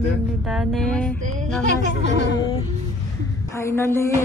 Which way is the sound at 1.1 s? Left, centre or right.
Right.